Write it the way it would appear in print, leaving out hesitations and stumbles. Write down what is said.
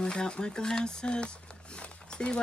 Without my glasses. See what?